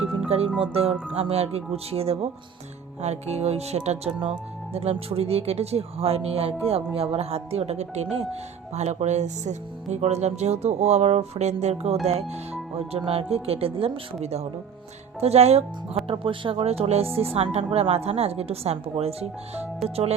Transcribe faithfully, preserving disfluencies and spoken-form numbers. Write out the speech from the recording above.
Tiffin কারির মধ্যে আমি আর কি গুছিয়ে দেবো আর কি। ওই সেটার জন্য দেখলাম ছুরি দিয়ে কেটেছি, হয়নি আর কি। আমি আবার হাত দিয়ে ওটাকে টেনে ভালো করে সে করে দিলাম, যেহেতু ও আবার ওর ফ্রেন্ডদেরকেও দেয়, ওর জন্য আর কি কেটে দিলাম, সুবিধা হলো। তো যাই হোক, ঘরটা পরিষ্কার করে চলে এসেছি, স্নান টান করে মাথা না আজকে একটু শ্যাম্পু করেছি। তো চলে।